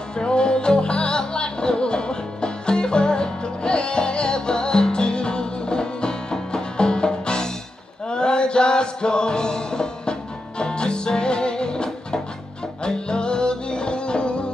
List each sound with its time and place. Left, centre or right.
0.2 s music: left